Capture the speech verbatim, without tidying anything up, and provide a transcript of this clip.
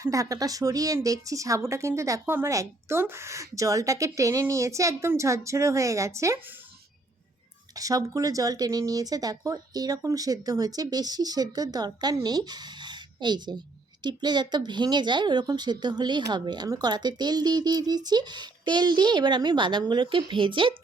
ঢাকাটা সরিয়ে দেখছি সাবুটা কিন্তু দেখো আমার একদম জলটাকে টেনে নিয়েছে, একদম ঝরঝরে হয়ে গেছে, সবগুলো জল টেনে নিয়েছে। দেখো এইরকম সেদ্ধ হয়েছে, বেশি সেদ্ধর দরকার নেই। এই যে টিপলে যাতে ভেঙে যায় ওরকম সেদ্ধ হলেই হবে। আমি কড়াতে তেল দিয়ে দিয়ে দিয়েছি। তেল দিয়ে এবার আমি বাদামগুলোকে ভেজে।